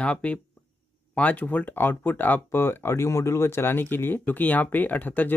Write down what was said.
यहाँ पे 5 volt output आप ऑडियो मॉड्यूल को चलाने के लिए, जो कि यहाँ पे 78।